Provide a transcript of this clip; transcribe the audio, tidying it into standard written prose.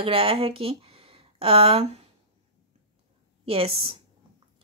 रहा है कि यस।